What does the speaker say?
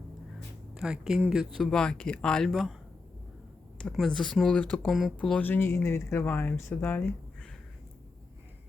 Так, Кінгю Цубакі Альба. Так, ми заснули в такому положенні і не відкриваємося далі.